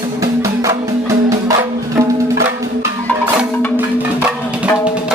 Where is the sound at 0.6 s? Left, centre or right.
Right.